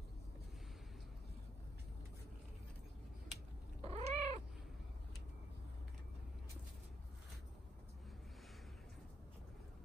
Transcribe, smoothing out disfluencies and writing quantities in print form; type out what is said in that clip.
(no speech)